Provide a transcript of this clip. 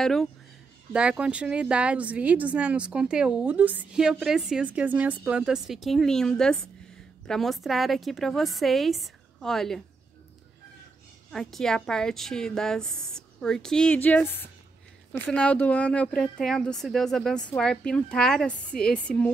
Quero dar continuidade nos vídeos, né, nos conteúdos, e eu preciso que as minhas plantas fiquem lindas para mostrar aqui para vocês. Olha, aqui é a parte das orquídeas. No final do ano eu pretendo, se Deus abençoar, pintar esse muro.